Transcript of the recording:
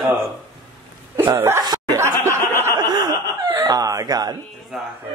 Oh. Oh, shit. Ah, God. It's awkward.